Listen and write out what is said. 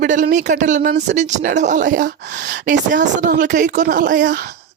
బిడ్డలు నీ కట్టలను అనుసరించి నడవాలయ్యా, నీ శాసనాలు కైకొనాలయ్యా.